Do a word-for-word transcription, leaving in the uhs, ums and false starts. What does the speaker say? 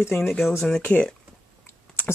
Everything that goes in the kit.